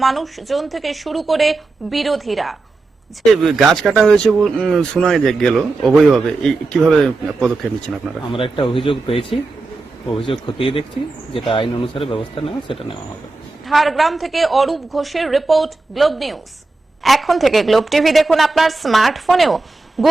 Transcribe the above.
মানুষজন থেকে শুরু করে বিরোধীরা। গাছ কাটা হয়েছে শোনা গেল অবৈধভাবে, কিভাবে পদক্ষেপ নিচ্ছেন আপনারা? আমরা একটা অভিযোগ পেয়েছি, অভিযোগ খতিয়ে দেখছি, যেটা আইন অনুসারে ব্যবস্থা নেওয়া সেটা নেওয়া হবে। ঝাড়গ্রাম থেকে অরূপ ঘোষের report, globe news. এখন থেকে গ্লোব টিভি দেখুন আপনার স্মার্টফোনেও।